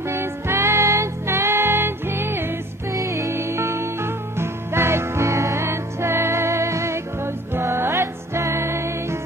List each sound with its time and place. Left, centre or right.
0.1 s music: right
2.9 s music: right